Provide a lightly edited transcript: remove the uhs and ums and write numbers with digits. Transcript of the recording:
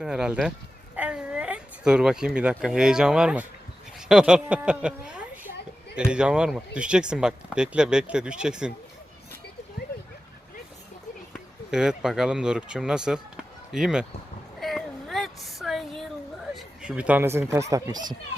Herhalde. Evet. Dur bakayım bir dakika. Heyecan var mı? Heyecan var mı? Düşeceksin bak. Bekle bekle, düşeceksin. Evet bakalım Dorukçum nasıl? İyi mi? Evet sayılır. Şu bir tanesini ters takmışsın.